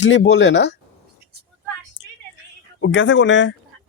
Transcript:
বলে না। ও গেছে কোনে?